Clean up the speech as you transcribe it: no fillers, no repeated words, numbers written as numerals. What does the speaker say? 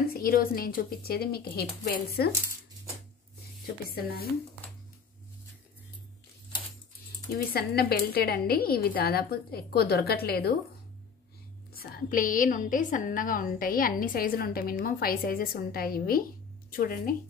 ఈరోజు నేను చూపించేది మీకు హిప్ బెల్ట్స్ చూపిస్తున్నాను. ఇవి సన్న బెల్టెడ్ అండి. ఇవి దాదాపు ఎక్కువ దొరకట్లేదు. ప్లెయిన్ ఉంటే సన్నగా ఉంటాయి. అన్ని సైజులు ఉంటాయి, మినిమం 5 సైజెస్ ఉంటాయి ఇవి. చూడండి.